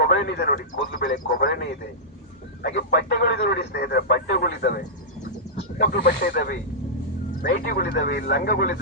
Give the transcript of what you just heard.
ಕೊಬ್ಬರಿ ಇದೆ ನೋಡಿ, ಕೂದಲು ಬೆಳೆ ಕೊಬ್ಬರಿ ಇದೆ. ಹಾಗೆ ಬಟ್ಟೆಗಳಿದೆ ನೋಡಿ ಸ್ನೇಹಿತರೆ, ಬಟ್ಟೆಗಳಿದ್ದಾವೆ, ಚಿಕ್ಕ ಮಕ್ಳು ಬಟ್ಟೆ ಇದಾವೆ, ನೈಟಿಗಳಿದಾವೆ, ಲಂಗಗಳಿದಾವೆ.